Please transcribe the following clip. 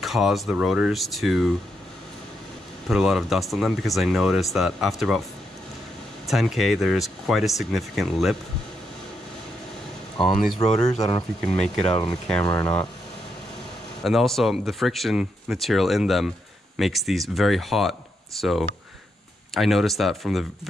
Caused the rotors to put a lot of dust on them, because I noticed that after about 10K there is quite a significant lip on these rotors. I don't know if you can make it out on the camera or not. And also the friction material in them makes these very hot. So I noticed that from the